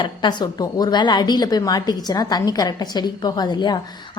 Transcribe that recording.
கரெக்டாக சொட்டும். ஒரு வேளை அடியில் போய் மாட்டிக்கிச்சுன்னா தண்ணி கரெக்டாக செடிக்கு போகாது இல்லையா?